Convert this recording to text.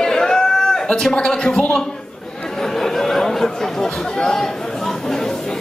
Het gemakkelijk gevonden?